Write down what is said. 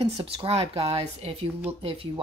And subscribe, guys, if you